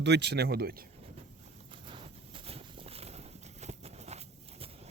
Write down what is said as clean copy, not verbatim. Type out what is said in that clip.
Гудуть чи не гудуть.